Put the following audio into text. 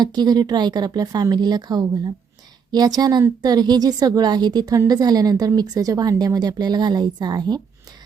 नक्की घरी ट्राय करा, आपल्या फॅमिलीला खाऊ घाला. याच्यानंतर हे जे सगळं आहे ते थंड झाल्यानंतर मिक्सरच्या भांड्यामध्ये आपल्याला घालायचं आहे.